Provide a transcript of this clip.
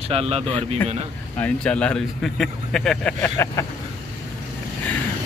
इंशाअल्लाह तो अरबी में ना। हाँ इंशाअल्लाह अरबी में।